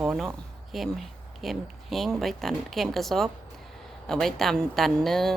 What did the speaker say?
เนาะแคมแห้งไว้ตันแคมกระสอบ เอาไว้ตำตันหนึ่ง